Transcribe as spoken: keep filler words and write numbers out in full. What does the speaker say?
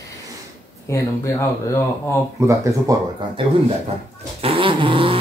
Hienompi auto, joo, oo. Mutta lähtee Subaru aikaan, eikö Hyundaikaan.